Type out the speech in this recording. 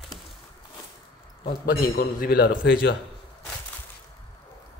Bác nhìn con JBL nó phê chưa?